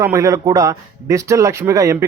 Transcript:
మహిళలకు కూడా డిజిటల్ లక్ష్మిగా ఎంపిక.